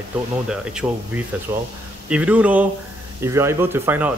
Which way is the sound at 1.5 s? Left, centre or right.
Centre.